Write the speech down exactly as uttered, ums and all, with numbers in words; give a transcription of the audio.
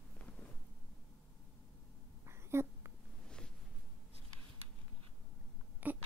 え、え。